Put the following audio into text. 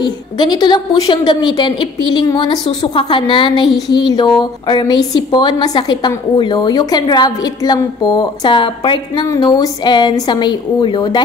Ganito lang po siyang gamitin if feeling mo nasusuka ka na, nahihilo, or may sipon, masakit ang ulo, you can rub it lang po sa part ng nose and sa may ulo.